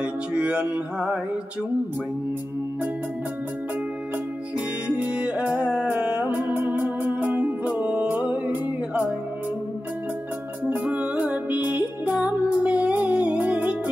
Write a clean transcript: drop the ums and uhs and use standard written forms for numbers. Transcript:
Chuyện hai chúng mình khi em với anh vừa biết đam mê.